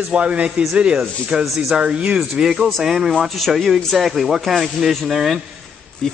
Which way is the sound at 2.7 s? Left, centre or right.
Centre.